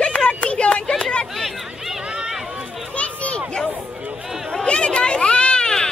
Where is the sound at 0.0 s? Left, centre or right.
Left.